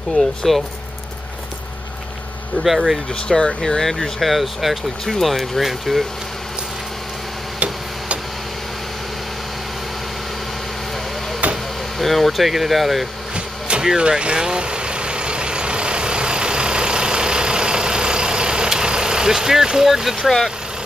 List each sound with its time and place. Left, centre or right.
0.2 s speech: left
2.6 s speech: centre
3.2 s speech: left; by 6.0 s centre
11.4 s a sound: right
12.0 s speech: centre
13.3 s a sound: right
13.8 s vehicle: right